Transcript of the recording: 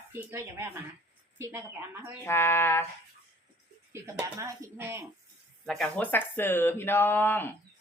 พริกก็ยังไม่เอามาพริกนั่นก็ไปเอามาเฮ้ย ค่ะ พริกก็แบบมาให้พริกแห้ง แล้วก็โฮสซักเซอร์พี่น้อง